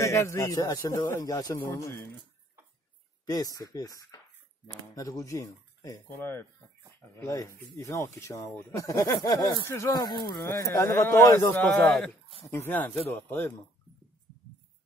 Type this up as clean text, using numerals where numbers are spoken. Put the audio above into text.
Che arriva. A 100 Cugino. PS, PS. No. Nato cugino. Con la F. La F. I finocchi c'era una volta. Ci sono pure, non è che Hanno fatto ora, sono sposati. In finanza, dove? A Palermo?